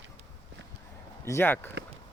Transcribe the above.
Як?